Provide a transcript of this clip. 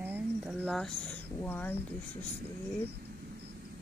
And the last one, this is it.